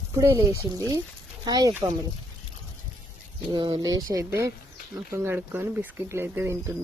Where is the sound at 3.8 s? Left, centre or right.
Right.